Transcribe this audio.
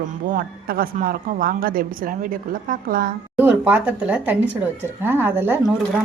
ரொம்பவும் அட்டகாசமாக இருக்கும். வாங்க அதை எப்படி செய்யலாம் வீடியோக்குள்ளே பார்க்கலாம். ஒரு பாத்திரத்தில் தண்ணி சுட வச்சுருக்கேன். அதில் 100 கிராம்.